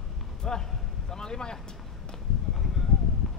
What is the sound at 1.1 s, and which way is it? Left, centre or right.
Boat, centre.